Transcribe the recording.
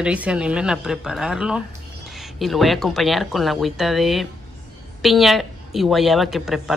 Y se animen a prepararlo. Y lo voy a acompañar con la agüita de piña y guayaba que preparé.